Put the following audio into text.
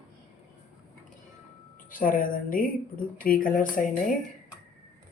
చూసారు కదండి, ఇప్పుడు 3 కలర్స్ అయినాయి.